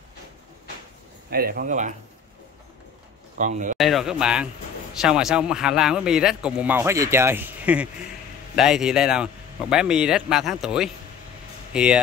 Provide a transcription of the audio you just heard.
Đây đẹp không các bạn? Còn nữa đây rồi các bạn. Sao Hà Lan với Mi Red cùng một màu hết vậy trời. Đây thì đây là một bé Mi Red 3 tháng tuổi. Thì.